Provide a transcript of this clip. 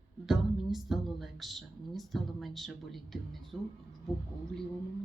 Да, мені стало легше, мені стало менше боліти внизу, в боку, в лівому.